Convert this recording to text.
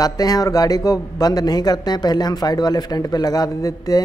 आते हैं और गाड़ी को बंद नहीं करते हैं, पहले हम साइड वाले स्टैंड पे लगा देते हैं।